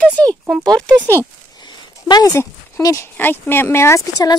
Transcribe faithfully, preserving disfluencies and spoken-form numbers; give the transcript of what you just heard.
Compórtese. Bájese. Mire, ay, me, me va a despichar la